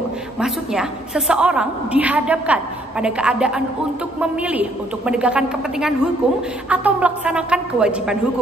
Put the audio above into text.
Maksudnya, seseorang dihadapkan pada keadaan untuk memilih untuk menegakkan kepentingan hukum atau melaksanakan kewajiban hukum.